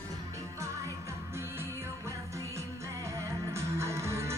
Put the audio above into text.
If I got me a wealthy man, I wouldn't.